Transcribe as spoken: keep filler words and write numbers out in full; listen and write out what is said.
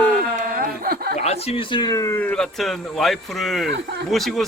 아침 이슬 같은 와이프를 모시고.